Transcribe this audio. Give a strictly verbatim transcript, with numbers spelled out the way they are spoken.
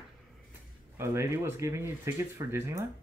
A lady was giving you tickets for Disneyland?